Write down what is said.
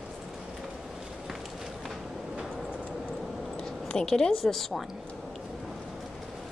I think it is this one.